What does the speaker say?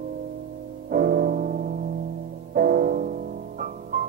(no speech)